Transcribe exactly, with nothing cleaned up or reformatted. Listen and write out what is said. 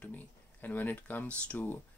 To me. And when it comes to